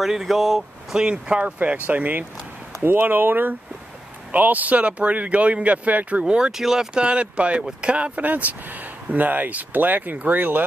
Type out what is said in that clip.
Ready to go, clean Carfax, I mean. One owner, all set up, ready to go. Even got factory warranty left on it. Buy it with confidence. Nice black and gray leather.